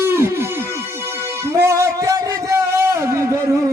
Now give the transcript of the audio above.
मोत्याने द्यावी भरून.